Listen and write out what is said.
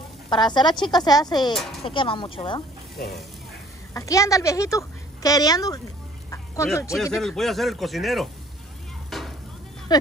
Para hacer la chica se quema mucho, ¿verdad? Aquí anda el viejito queriendo con su chiquitito. Voy a ser el cocinero.